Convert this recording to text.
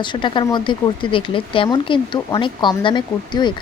700 টাকার মধ্যে কুর্তি দেখলে, তেমন কিন্তু অনেক কম দামে কুর্তিও।